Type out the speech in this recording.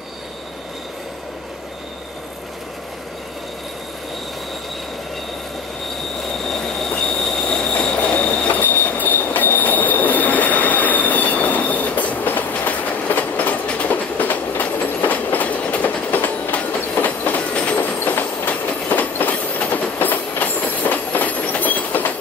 (no speech)